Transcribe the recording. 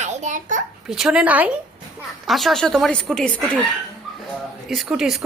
পিছনে নাই। আসো আসো, তোমার scooty scooty scooty.